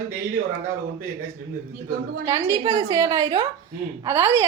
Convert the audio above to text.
Daily ஒரு அண்டாவில் கொண்டு போய் எங்கேயாச்சும் நின்று வித்துட்டு நீ கொண்டு போனா கண்டிப்பா அது சேல் ஆயிரும். அதாவது.